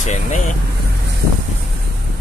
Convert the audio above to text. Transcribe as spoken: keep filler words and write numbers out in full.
Sini.